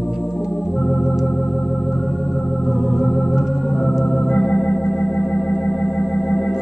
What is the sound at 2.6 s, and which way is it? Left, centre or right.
Organ, centre.